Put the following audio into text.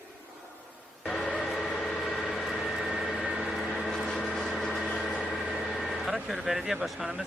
Karaköy Belediye Başkanımız.